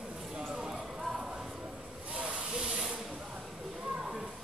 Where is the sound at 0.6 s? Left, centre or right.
Centre.